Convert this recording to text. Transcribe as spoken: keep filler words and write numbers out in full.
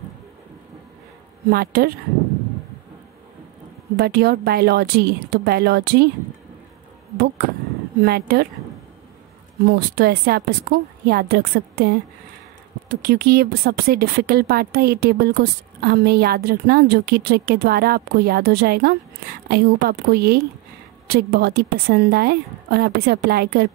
matter but your biology, तो biology book matter most. तो ऐसे आप इसको याद रख सकते हैं। तो क्योंकि ये सबसे डिफ़िकल्ट पार्ट था ये टेबल को हमें याद रखना, जो कि ट्रिक के द्वारा आपको याद हो जाएगा। I hope आपको ये ट्रिक बहुत ही पसंद आए और आप इसे अप्लाई कर।